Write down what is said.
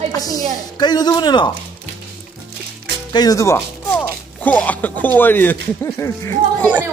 ꯀꯩꯅꯣ ꯑꯗꯨꯕꯨ ꯅꯅꯥꯎ? ꯀꯩꯅꯣ ꯑꯗꯨꯕꯣ? ꯈꯣ ꯈꯣ ꯍꯥꯏꯔꯤ꯫